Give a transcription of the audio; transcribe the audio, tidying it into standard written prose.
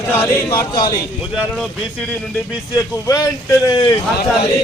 మార్చాలి. ముజాలను బీసీడీ నుండి బీసీఏకు వెంటనే.